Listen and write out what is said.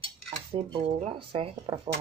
A cebola, certo? Pra forrar.